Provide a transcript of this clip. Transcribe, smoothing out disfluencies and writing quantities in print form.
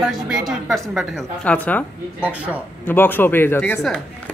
GB, 88% battery health. Box সহ। বক্সও পেয়ে যাচ্ছে। ঠিক আছে।